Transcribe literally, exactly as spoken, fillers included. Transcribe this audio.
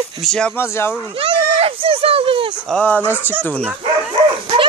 Bir şey yapmaz yavrum. Hepsini saldınız. Aa, nasıl çıktı bunlar?